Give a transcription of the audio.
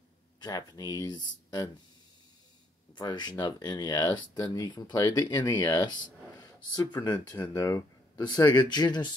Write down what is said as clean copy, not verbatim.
Japanese and version of NES, then you can play the NES, Super Nintendo, the Sega Genesis.